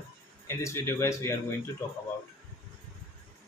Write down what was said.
In this video guys, we are going to talk about.